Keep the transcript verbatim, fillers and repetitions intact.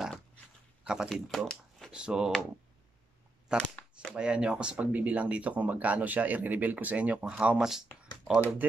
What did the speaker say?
Kapatid ko. So, tara, sabayan niyo ako sa pagbibilang dito kung magkano siya. I-reveal ko sa inyo kung how much all of this.